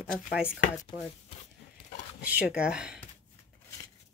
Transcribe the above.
Advice cardboard sugar.